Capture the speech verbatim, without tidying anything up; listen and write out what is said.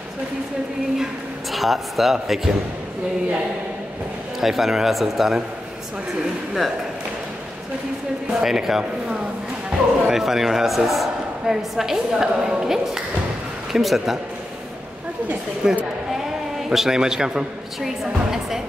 Sweaty, sweaty. It's hot stuff. Hey, Kim. Yeah, yeah, yeah. How you finding rehearsals, darling? Sweaty. Look. Sweaty, sweaty. Hey, Nicole. Oh, How you finding rehearsals? Very sweaty, but very good. Kim said that. Oh, did it? Yeah. Hey. What's your name? Where'd you come from? Patrice, I'm from Essex.